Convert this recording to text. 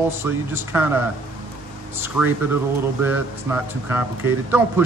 So you just kind of scrape it a little bit. It's not too complicated. Don't push